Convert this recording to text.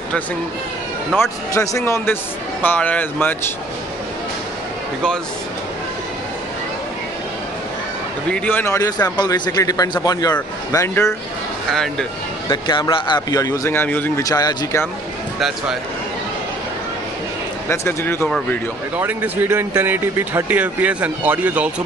Not stressing on this part as much, because the video and audio sample basically depends upon your vendor and the camera app you are using. I'm using Wichaya Gcam, that's why. Let's continue to our video. Recording this video in 1080p 30 fps and audio is also